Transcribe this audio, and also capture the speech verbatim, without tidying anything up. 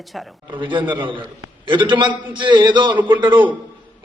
Doctor Vijender రావు గారు ఎదుటి మనిషి ఏదో అనుకుంటాడు.